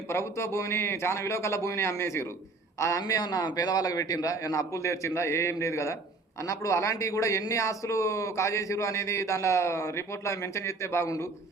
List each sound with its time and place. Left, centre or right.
0.1 s a man's voice: left
3.0 s a man's voice: left